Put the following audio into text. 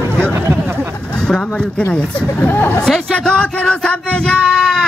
これあんまり受けないやつ。拙者道家の三平じゃ。